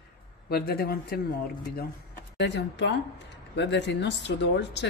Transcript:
Guardate quanto è morbido. Guardate un po', guardate il nostro dolce.